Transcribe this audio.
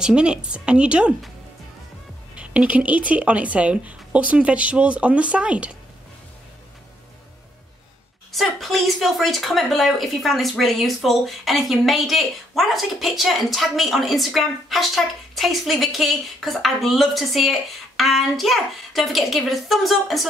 Minutes and you're done. And you can eat it on its own or some vegetables on the side. So please feel free to comment below if you found this really useful, and if you made it, why not take a picture and tag me on Instagram, #TastefullyVicky, because I'd love to see it. And yeah, don't forget to give it a thumbs up and